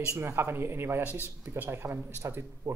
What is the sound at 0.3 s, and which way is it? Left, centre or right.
Speech, right.